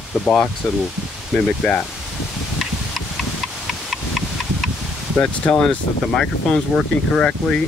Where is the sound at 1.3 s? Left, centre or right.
Centre.